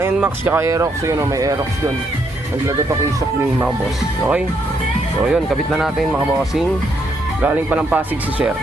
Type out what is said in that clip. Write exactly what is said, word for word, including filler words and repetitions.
N MAX tsaka Aerox, yun oh, may Aerox dun. Naglagatok isok ni mga boss. Okay? So yun, kabit na natin mga bossing. Galing pa ng Pasig si sir.